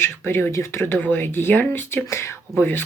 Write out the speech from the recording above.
Періодів трудової діяльності обов'язково.